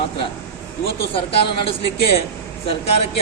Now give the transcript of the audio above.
ಮಾತ್ರ. ಇವತ್ತು ಸರ್ಕಾರ ನಡೆಸಲಿಕ್ಕೆ ಸರ್ಕಾರಕ್ಕೆ.